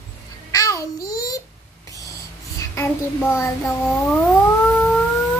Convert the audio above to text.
I live Antipolo.